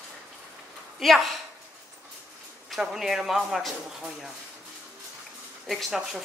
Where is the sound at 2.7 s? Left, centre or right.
Centre.